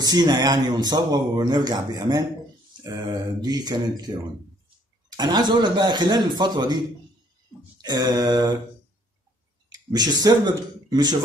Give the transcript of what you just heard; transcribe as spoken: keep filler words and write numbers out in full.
سينا يعني ونصور ونرجع بأمان. آه، دي كانت هنا. أنا عايز أقول لك بقى خلال الفترة دي آه، مش الصرب مش.